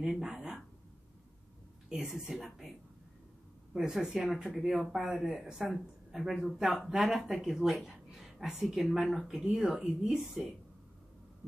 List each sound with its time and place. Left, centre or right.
0.0 s speech: centre
1.9 s speech: centre
3.7 s speech: centre